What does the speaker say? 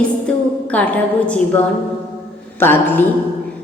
নিস্তুক কাটাবো জীবন। পাগলি।